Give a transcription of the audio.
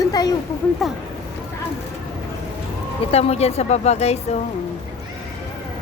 Doon tayo pupunta. Kita mo dyan sa baba, guys, oh.